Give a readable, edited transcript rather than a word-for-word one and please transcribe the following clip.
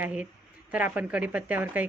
आहेत. तर आपण कढीपत्त्यावर काही.